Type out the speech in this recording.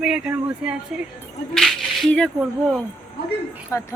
আমি এখানে বসে আছি, কী যে করবো কথা।